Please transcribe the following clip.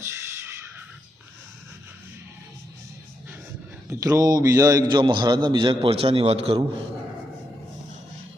મિત્રો, બીજા એક જો મહારાજના બીજા એક પરચાની વાત કરું.